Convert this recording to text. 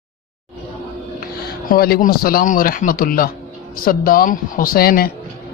वालेकुम अस्सलाम व रहमतुल्लाह। सद्दाम हुसैन है।